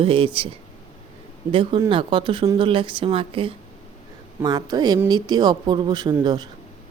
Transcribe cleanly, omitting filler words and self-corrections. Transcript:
হয়েছে। দেখুন না কত সুন্দর লাগছে মাকে। মা তো এমনিতেই অপূর্ব সুন্দর।